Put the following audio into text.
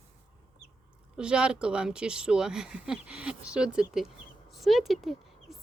Жарко вам чи що? Що це ти? Що це ти?